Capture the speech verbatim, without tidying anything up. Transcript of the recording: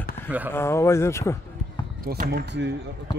Da. A ovaj dečko? To su momci, to.